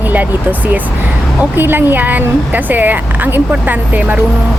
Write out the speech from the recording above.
Nila dito, sis. Okay lang yan kasi ang importante marunong.